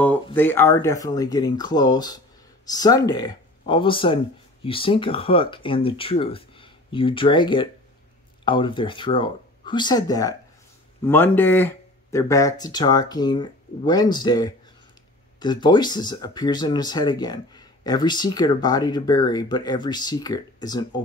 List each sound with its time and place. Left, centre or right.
0.3 s speech: centre